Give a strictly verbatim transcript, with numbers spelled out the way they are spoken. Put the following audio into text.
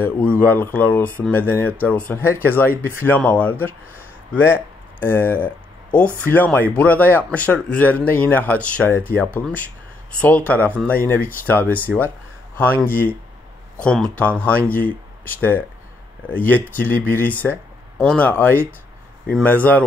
Uygarlıklar olsun, medeniyetler olsun, herkese ait bir flama vardır. Ve e, o flamayı burada yapmışlar. Üzerinde yine haç işareti yapılmış. Sol tarafında yine bir kitabesi var. Hangi komutan, hangi işte yetkili biri ise ona ait bir mezar.